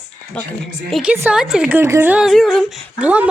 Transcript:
Bakın 2 saattir gırgırı arıyorum. Bulamadım.